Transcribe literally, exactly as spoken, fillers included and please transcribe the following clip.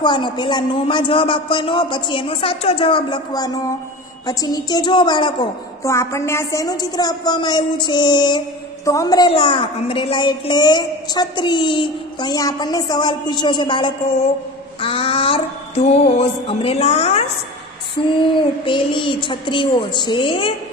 લખવાનો. પહેલા નોમાં જવાબ આપવાનો, પછી એનો સાચો જવાબ લખવાનો. પછી નીચે જો બાળકો, તો આપણને આ શેનું ચિત્ર આપવામાં આવ્યું છે? તો અમરેલા. અમરેલા એટલે છત્રી. તો અહીંયા આપણને સવાલ પૂછ્યો છે બાળકો, Are those umbrellas? શું પેલી છત્રીઓ છે?